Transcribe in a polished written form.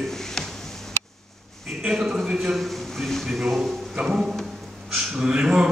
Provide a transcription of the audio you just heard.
И этот авторитет привел к тому, что на него.